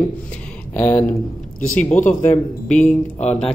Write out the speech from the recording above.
And you see both of them being